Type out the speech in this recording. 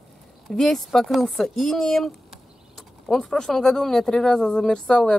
Весь покрылся инеем. Он в прошлом году у меня 3 раза замерзал и